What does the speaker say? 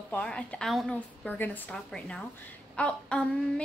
Far. I don't know if we're gonna stop right now.